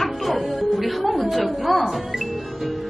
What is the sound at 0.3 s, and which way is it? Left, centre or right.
Music, centre.